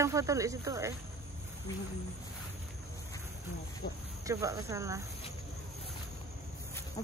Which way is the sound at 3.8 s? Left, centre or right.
Left.